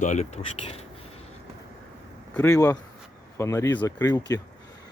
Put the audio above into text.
Далі трошки. Крила, фонарі, закрилки.